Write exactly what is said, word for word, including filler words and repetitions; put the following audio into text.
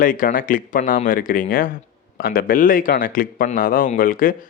ஐக்கானை கிளிக் பண்ணாமல் இருக்கிறீங்க. அந்த பெல் ஐக்கானை கிளிக் பண்ணால் தான் உங்களுக்கு.